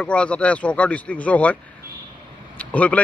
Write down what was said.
কৰা যাতে চৰকাৰৰ দৃষ্টিগোচৰ হয়, হৈ পেলাই।